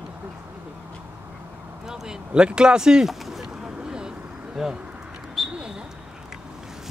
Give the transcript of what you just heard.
Lekker Clasie! Ja.